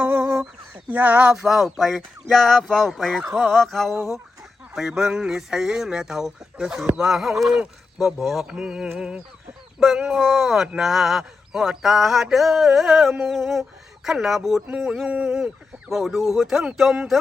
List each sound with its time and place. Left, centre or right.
0.0 s chicken: right
0.9 s speech: centre